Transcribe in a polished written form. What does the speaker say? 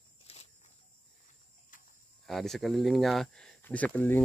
Nah, di sekelilingnya.